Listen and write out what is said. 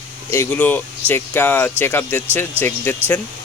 এগুলো check up দিচ্ছে, check দিচ্ছেন।